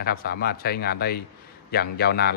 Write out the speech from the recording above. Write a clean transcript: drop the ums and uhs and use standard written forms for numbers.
นะครับ สามารถใช้งานได้อย่างยาวนาน